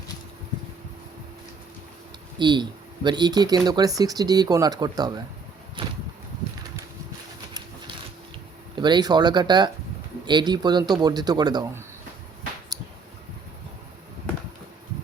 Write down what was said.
ই। এবার ইকে কেন্দ্র করে 60 ডিগ্রি কোণ আর্ট করতে হবে। এবার এই সরলরেখাটা এডি পর্যন্ত বর্ধিত করে দাও।